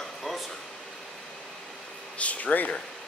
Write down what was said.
Closer. Straighter.